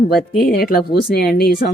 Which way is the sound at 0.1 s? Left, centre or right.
Left.